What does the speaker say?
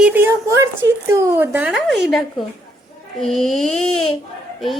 Video করছি তো, দাঁড়াও। এই দেখো, এই।